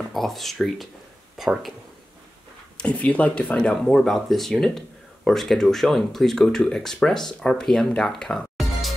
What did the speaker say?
Off-street parking. If you'd like to find out more about this unit or schedule a showing, please go to expressrpm.com.